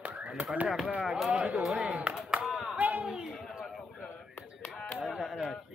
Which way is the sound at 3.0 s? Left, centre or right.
Centre.